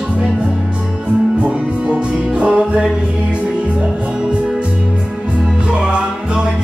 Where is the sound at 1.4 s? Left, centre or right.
Right.